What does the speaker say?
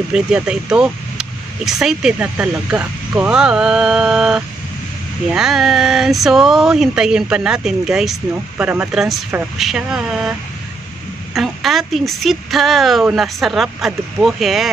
Bread yata ito. Excited na talaga ako. Yan. So, hintayin pa natin guys, no? Para matransfer ko siya. Ang ating sitaw na sarap adobohe.